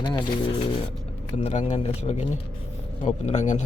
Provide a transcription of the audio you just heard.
Ada penerangan dan sebagainya. Oh, penerangan.